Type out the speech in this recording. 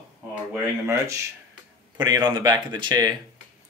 Are wearing the merch, putting it on the back of the chair.